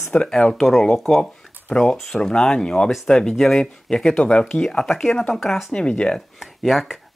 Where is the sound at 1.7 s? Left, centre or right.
Centre.